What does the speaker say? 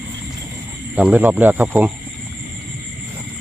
ตามไปรอบแรกครับผม